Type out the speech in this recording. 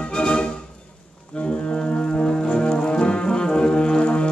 (no speech)